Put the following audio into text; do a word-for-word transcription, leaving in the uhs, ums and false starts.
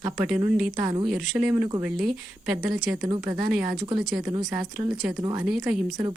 అప్పటి నుండి తాను యెరూషలేమునకు వెళ్ళి పెద్దల చేతను, ప్రధాన యాజకుల చేతను, శాస్త్రుల చేతను అనేక హింసలు.